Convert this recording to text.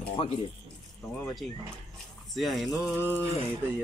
To'on kiri. To'on vachi. Sia ino, ita.